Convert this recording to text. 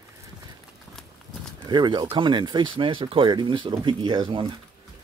Here we go. Coming in. Face mask required. Even this little piggy has one.